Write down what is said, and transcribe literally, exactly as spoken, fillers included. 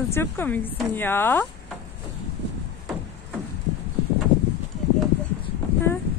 Çok komiksin ya.